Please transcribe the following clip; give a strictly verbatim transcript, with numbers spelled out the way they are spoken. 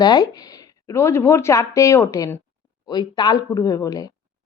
রোজ ভোর চারটেয় ওঠেন, ওই তাল কুড়োবে বলে।